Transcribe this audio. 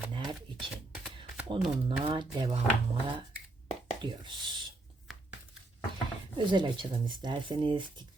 İçin onunla devam mı diyoruz. Özel açılım isterseniz.